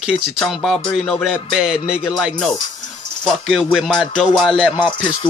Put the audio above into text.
Kitchen. Talking about bringing over that bed, nigga, like no. Fucking with my dough, I let my pistol.